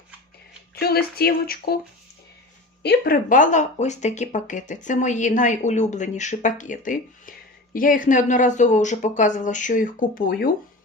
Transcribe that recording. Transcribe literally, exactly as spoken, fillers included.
Цю листівочку і придбала ось такі пакети. Це мої найулюбленіші пакети. Я їх неодноразово вже показувала, що їх купую.